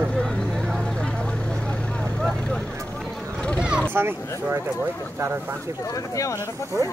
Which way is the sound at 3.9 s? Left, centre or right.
Right.